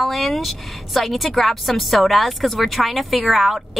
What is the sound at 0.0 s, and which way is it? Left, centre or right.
A woman's voice, centre.